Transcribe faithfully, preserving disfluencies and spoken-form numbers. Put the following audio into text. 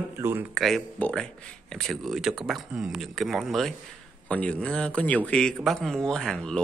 Luôn cái bộ đây, em sẽ gửi cho các bác những cái món mới. Còn những có nhiều khi các bác mua hàng lỗ.